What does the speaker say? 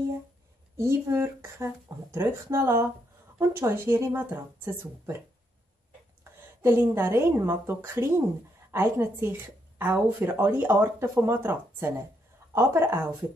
Einwirken und trocknen lassen und schon ist Ihre Matratze sauber. Der Lindaren Matoclean eignet sich auch für alle Arten von Matratzen, aber auch für